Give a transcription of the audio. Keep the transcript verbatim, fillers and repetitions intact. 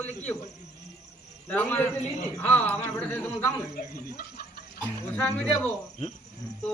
বলে কি বলে তা আমার হ্যাঁ, আমার বেটা ছেলে তোমার দাম না, পয়সা আমি দেবো। তো।